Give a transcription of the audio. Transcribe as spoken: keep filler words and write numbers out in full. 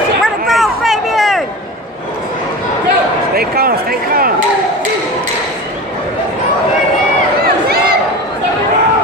Where to go, Fabian? Stay calm, stay calm.